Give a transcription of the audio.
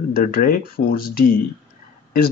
The drag force D is